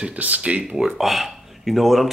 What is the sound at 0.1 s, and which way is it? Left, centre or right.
Speech, right.